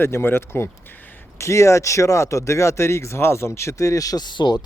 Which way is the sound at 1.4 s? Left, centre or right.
Left.